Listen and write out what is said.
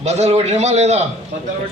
బద్దలు కొట్టినమా లేదా?